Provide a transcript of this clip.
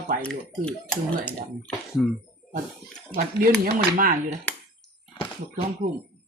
ไปโลดคือเมื่อยดำ บัดเดี๋ยวนี้ยังบ่ได้มาอยู่เลย บัก 2 ทุ่ม